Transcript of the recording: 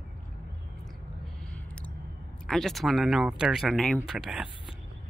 I just want to know if there's a name for this.